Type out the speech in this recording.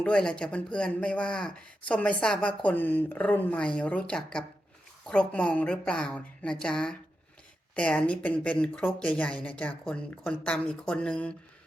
ด้วยล่ะจ้ะเพื่อนๆไม่ว่าส้มไม่ทราบว่าคนรุ่นใหม่รู้จักกับครกมองหรือเปล่านะจ๊ะ แต่อันนี้เป็นครกใหญ่ๆนะจ๊ะคนตำอีกคนนึง